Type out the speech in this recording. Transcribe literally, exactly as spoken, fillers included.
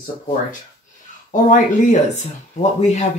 Support. All right, Leos, what we have.